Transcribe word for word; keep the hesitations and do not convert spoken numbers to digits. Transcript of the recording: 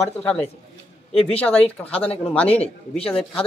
মাটি তুল খাটাইছে। এই বিশ হাজার ইট খাদানে কোনো মানেই নেই। এই বিশ হাজার ইট খাদান।